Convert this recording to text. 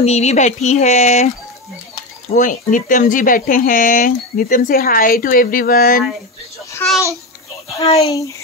नीवी बैठी है, वो नित्यम जी बैठे हैं। नित्यम से hi to everyone. Hi. Hi.